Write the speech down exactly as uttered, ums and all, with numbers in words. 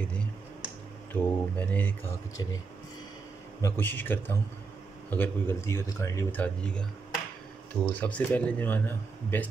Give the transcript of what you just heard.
दें। तो मैंने कहा कि चलें मैं कोशिश करता हूँ, अगर कोई गलती हो तो काइंडली बता दीजिएगा। तो सबसे पहले जो है ना बेस्ट।